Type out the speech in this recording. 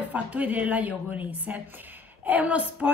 Ho fatto vedere la Yogonese. È uno spoiler.